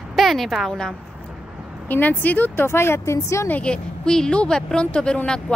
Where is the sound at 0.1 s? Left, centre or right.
Centre.